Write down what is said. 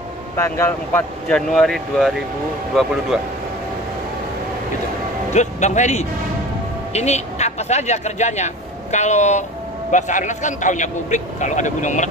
Tanggal 4 Januari 2022. Gitu. Terus Bang Ferry, ini apa saja kerjanya? Kalau Basarnas kan taunya publik kalau ada gunung meletus.